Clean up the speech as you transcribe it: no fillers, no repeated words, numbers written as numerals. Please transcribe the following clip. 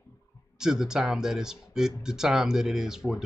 to the time that it is for.